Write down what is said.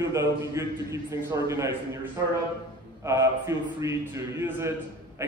That'll be good to keep things organized in your startup. Feel free to use it.